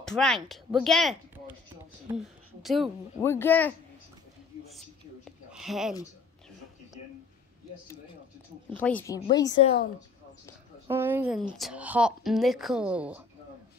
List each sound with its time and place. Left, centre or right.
0.0 s speech: centre
4.6 s a sound: centre
8.6 s a woman's voice: centre
10.9 s speech: centre